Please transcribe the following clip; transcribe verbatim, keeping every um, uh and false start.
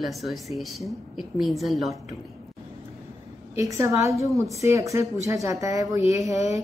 Association. It means a lot to me. एक सवाल जो मुझसे अक्सर पूछा जाता है वो ये है।